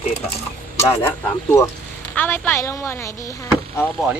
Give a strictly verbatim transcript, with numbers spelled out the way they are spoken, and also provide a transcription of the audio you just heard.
ติดอะได้แล้วสามตัว เอาไปปล่อยลงบ่อไหนดีฮะ เอาบ่อนี้